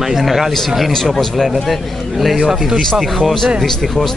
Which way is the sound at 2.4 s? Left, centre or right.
Centre.